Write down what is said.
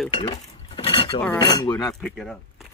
Yep. So the wind will not pick it up.